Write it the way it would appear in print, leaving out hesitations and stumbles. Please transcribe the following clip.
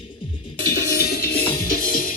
(no speech)